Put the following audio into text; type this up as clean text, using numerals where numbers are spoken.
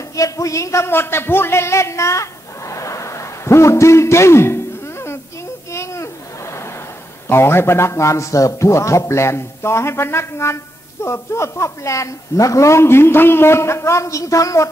เกลียดผู้หญิงทั้งหมดแต่พูดเล่นๆนะ พูดจริง จริง ๆ ต่อให้พนักงานเสิร์ฟทั่วท็อปแลนด์ ต่อให้พนักงานเสิร์ฟทั่วท็อปแลนด์ นักร้องหญิงทั้งหมด นักร้องหญิงทั้งหมด